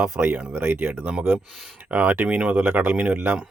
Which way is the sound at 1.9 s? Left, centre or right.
Right.